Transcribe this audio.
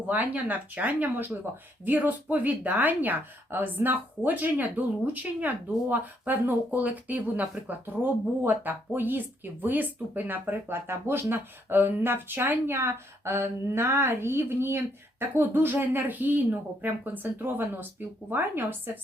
Навчання, можливо, віросповідання, знаходження, долучення до певного колективу, наприклад, робота, поїздки, виступи, наприклад, або ж навчання на рівні такого дуже енергійного, прям концентрованого спілкування. Ось це.